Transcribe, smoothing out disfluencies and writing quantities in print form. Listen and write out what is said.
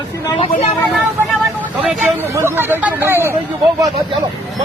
પછી આપણે નાણું બનાવવાનું હતું. તમે કેમ મંજૂર થઈ ગયું, મંજૂર થઈ ગયું, બહુ વાત. ચાલો.